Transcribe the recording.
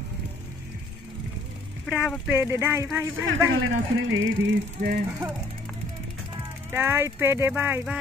Bravo Pede, dai, vai, vai, vai. Le nostre ladies. Dai Pede, vai, vai.